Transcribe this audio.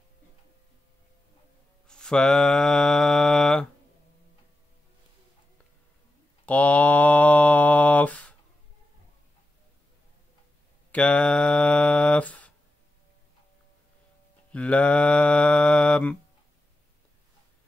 فا، قاف، كاف، لام.